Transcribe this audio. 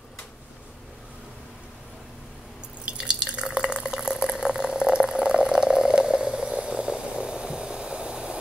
(no speech)